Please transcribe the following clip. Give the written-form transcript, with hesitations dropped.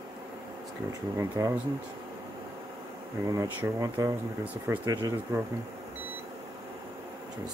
Let's go to 1000. It will not show 1000 because the first digit is broken. Just